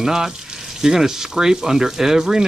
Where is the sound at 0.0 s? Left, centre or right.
Centre.